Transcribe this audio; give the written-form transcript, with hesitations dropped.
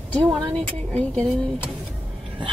Do you want anything? Are you getting anything?